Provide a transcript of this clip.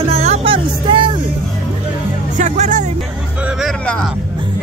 Nada para usted. ¿Se acuerda de mí? Qué gusto de verla.